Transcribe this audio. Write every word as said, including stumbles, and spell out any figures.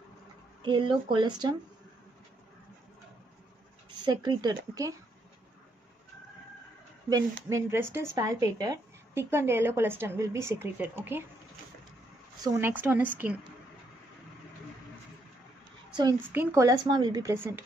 Yellow colostrum secreted. Okay, when when breast is palpated, thick and yellow colostrum will be secreted. Okay, so next one is skin. So in skin, chloasma will be present.